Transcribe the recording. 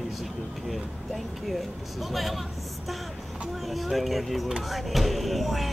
He's a good kid. Thank you. This is Stop playing. That's him when he was in,